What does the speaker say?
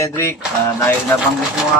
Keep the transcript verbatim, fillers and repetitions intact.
Cedric, ah, dahil nabanggit mo nga.